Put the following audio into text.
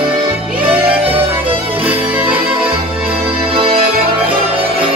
(no speech)